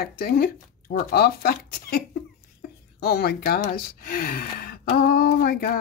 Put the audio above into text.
Or affecting. Oh my gosh. Oh my gosh.